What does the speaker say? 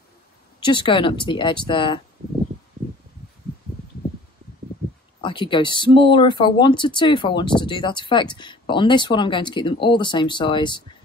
Just going up to the edge there. I could go smaller if I wanted to do that effect, but on this one I'm going to keep them all the same size.